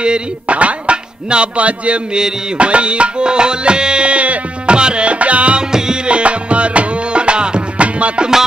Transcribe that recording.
मेरी हाय नबज मेरी हुई बोले, मर जाऊंगी रे मरोरा मत।